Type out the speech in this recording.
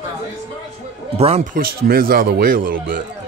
Braun pushed Miz out of the way a little bit.